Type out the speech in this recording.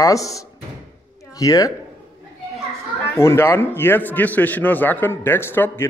Das hier. Und dann, jetzt gehst du verschiedene Sachen, Desktop, geh.